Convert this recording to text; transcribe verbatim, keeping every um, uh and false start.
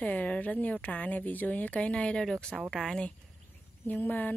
Sẽ rất nhiều trái này, ví dụ như cây này đã được sáu trái này. Nhưng mà.